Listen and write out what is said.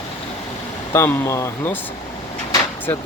Там Магнус. Це